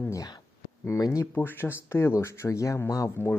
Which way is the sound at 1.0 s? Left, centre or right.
Left.